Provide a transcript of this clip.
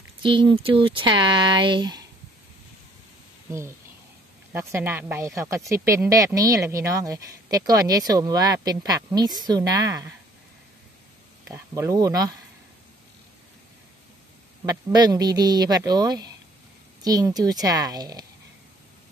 จิงจูฉ่าย นี่ ลักษณะใบเขาก็สิเป็นแบบนี้แหละพี่น้องเอ้ย แต่ก่อนยายสมว่าเป็นผักมิซูน่า ก็บ่รู้เนาะ บัดเบิ่งดีๆ ผัดโอ้ย จิงจูฉ่าย